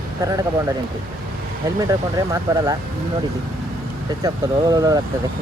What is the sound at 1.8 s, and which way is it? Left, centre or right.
Speech, centre.